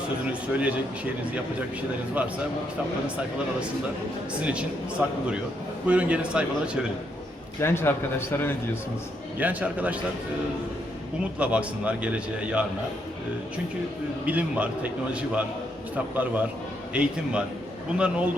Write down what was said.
Sözünüz, söyleyecek bir şeyiniz, yapacak bir şeyleriniz varsa bu kitapların sayfalar arasında sizin için saklı duruyor. Buyurun gelin sayfalara çevirin. Genç arkadaşlara ne diyorsunuz? Genç arkadaşlar umutla baksınlar geleceğe, yarına. Çünkü bilim var, teknoloji var, kitaplar var, eğitim var. Bunların olduğu